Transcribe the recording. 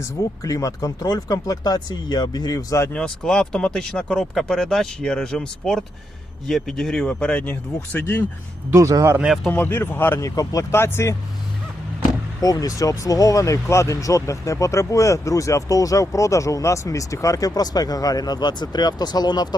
Звук, клімат-контроль в комплектації, є обігрів заднього скла, автоматична коробка передач, є режим спорт, є підігріви передніх двох сидінь. Дуже гарний автомобіль в гарній комплектації. Повністю обслугований, вкладень жодних не потребує. Друзі, авто вже в продажу у нас в місті Харків, проспект Гагаріна, 23, автосалон «Авто».